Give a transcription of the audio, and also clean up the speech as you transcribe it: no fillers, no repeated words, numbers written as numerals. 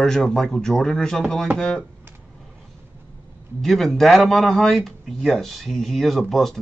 Version of Michael Jordan or something like that. Given that amount of hype, yes, he is a bust.